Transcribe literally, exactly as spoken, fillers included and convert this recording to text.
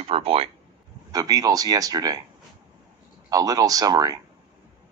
Superboy. The Beatles Yesterday. A little summary.